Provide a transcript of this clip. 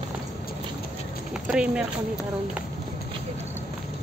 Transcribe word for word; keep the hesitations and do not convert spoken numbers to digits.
I-primer ko ni karon.